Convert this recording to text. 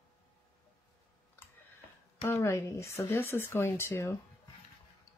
Alrighty, so this is going to